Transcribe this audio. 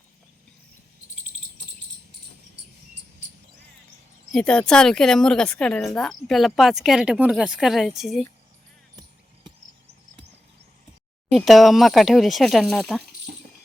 इथं चालू केलं मुरगास करायला. आपल्याला 5 कॅरेट मुरगास करायची. इथं मका ठेवली शटनला आता.